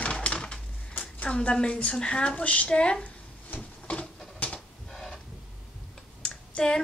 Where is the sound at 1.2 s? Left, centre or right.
Left.